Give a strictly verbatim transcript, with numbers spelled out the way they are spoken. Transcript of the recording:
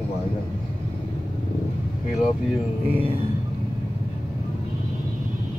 Banyak. We love you. Iya.